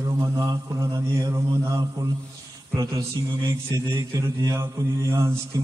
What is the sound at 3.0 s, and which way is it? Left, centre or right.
Mantra, right.